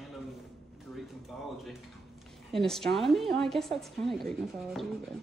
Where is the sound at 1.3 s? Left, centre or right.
Centre.